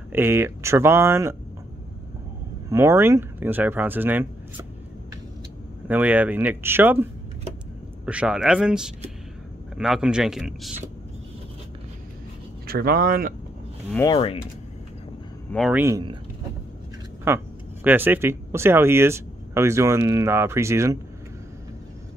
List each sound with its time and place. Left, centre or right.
0.1 s speech: centre
2.7 s speech: centre
5.9 s speech: centre
12.6 s speech: right
13.9 s speech: centre
15.5 s speech: centre
15.8 s speech: centre
17.3 s speech: centre